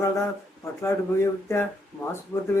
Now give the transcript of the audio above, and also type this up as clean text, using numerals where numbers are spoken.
కొట్లాడి పోయే మోసపూరిత.